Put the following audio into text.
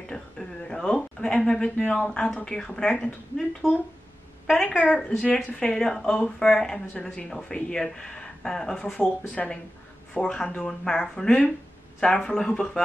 €40. En we hebben het nu al een aantal keer gebruikt en tot nu toe ben ik er zeer tevreden over. En we zullen zien of we hier een vervolgbestelling voor gaan doen. Maar voor nu zijn we voorlopig wel.